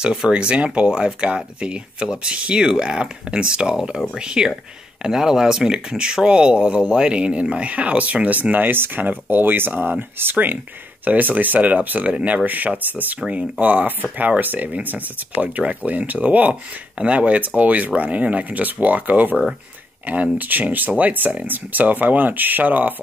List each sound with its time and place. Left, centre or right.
0.0 s speech: centre; by 22.9 s right